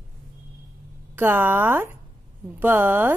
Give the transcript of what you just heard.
Car, bus.